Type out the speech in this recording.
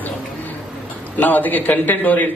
ನಾವು ಅದಕ್ಕೆ content oriented.